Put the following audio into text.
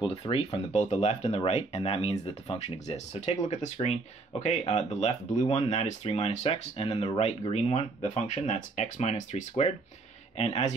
Equal to 3 from both the left and the right, and that means that the function exists. So take a look at the screen. Okay, the left blue one, that is 3 minus x, and then the right green one, the function, that's x minus 3 squared. And as